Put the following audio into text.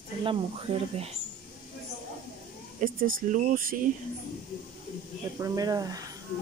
Esta es la mujer de... Esta es Lucy, la primera.